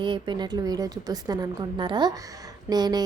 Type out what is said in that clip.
అయిపోయినట్లు video చూపిస్తాను అనుకుంటున్నారా? నేనే.